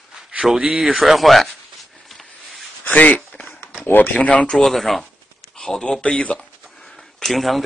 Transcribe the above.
手机一摔坏，嘿，我平常桌子上好多杯子，平常。